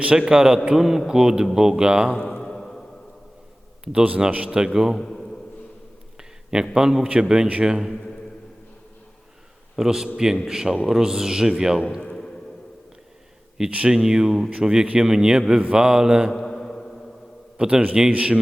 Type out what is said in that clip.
Czeka ratunku od Boga, doznasz tego, jak Pan Bóg cię będzie rozpiększał, rozżywiał i czynił człowiekiem niebywale potężniejszym.